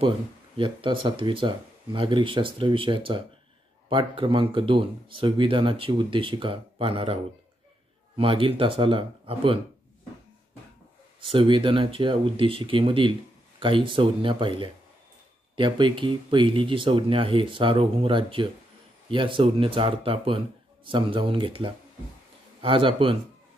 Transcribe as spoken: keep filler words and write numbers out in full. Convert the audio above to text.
आपण इयत्ता सातवीचा नागरिकशास्त्र विषयाचा पाठ क्रमांक दोन संविधानाची उद्देशिका पाहणार आहोत. मागील तासाला आपण संविधानाच्या उद्देशिकेमधील काही संज्ञा पाहिल्या. त्यापैकी पहिली जी संज्ञा आहे सार्वभौम राज्य, या संज्ञेचा अर्थ आपण समजावून घेतला. आज आपण.